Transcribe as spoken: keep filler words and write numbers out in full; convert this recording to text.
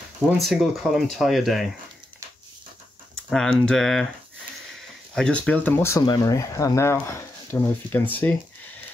One single column tie a day. And uh, I just built the muscle memory, and now, I don't know if you can see,